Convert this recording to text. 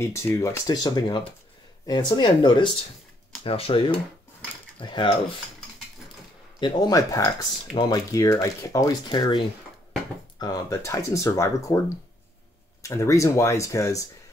Need to like stitch something up. And something I noticed, and I'll show you, I have in all my packs and all my gear, I always carry the Titan Survivor Cord. And the reason why is because